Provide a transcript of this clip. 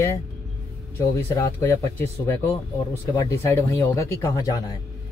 24 रात को या 25 सुबह को, और उसके बाद डिसाइड वहीं होगा कि कहाँ जाना है।